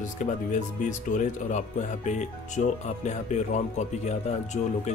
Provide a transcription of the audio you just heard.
उसके बाद USB storage और आपको यहाँ पे जो आपने यहाँ पे रोम कॉपी किया था, जो